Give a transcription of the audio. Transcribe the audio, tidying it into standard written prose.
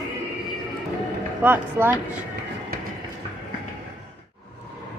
Box lunch.